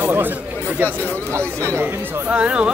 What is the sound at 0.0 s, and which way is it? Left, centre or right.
Chatter, right.